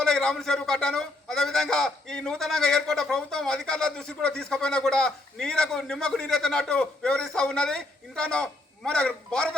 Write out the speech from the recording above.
రాముని చెరువు కట్టాను. అదేవిధంగా ఈ నూతనంగా ఏర్పడ్డ ప్రభుత్వం అధికారుల దృష్టి కూడా తీసుకుపోయినా కూడా నీరకు నిమ్మకు నీరెత్తనట్టు వివరిస్తూ ఉన్నది. ఇంకానో మన భారత.